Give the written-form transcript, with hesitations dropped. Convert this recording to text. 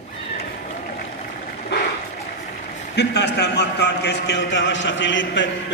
Nyt päästään matkaan keskeltä Asha Philippe.